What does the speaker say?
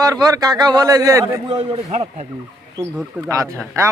পর কাকা বলে যে আচ্ছা।